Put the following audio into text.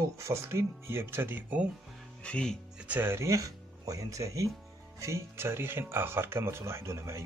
فصل يبتدئ في تاريخ وينتهي في تاريخ آخر كما تلاحظون معي.